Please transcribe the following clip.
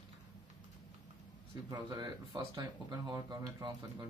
ব্রাউজারে first time open হওয়ার কারণে টার্মস অ্যান্ড।